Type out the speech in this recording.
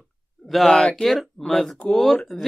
Zakir, Mazkur.